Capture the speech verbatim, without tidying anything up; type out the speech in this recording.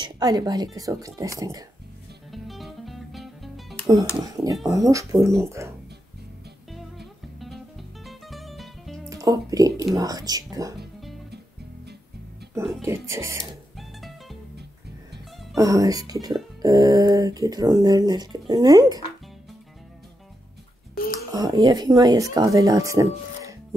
Ալի բալիկս օգն տեսնենք։ Ահա, և անուշ բուրմունք։ Ապրի իմ աղջիկը։ Կեցցես։ Ահա, այս կիտրոններն էլ կդնենք։ Ահա, և հիմա ես կավելացնեմ։